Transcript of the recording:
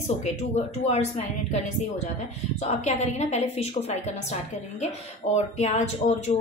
Okay, 2 hours marinate करने से ही हो जाता है। सो आप क्या करेंगे ना, पहले फ़िश को फ्राई करना स्टार्ट करेंगे और प्याज और जो।